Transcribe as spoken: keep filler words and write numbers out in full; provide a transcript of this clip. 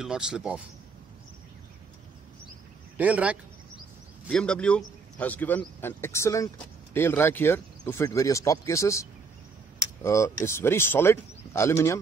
Will not slip off. Tail rack, B M W has given an excellent tail rack here to fit various top cases. Uh, it's very solid aluminum.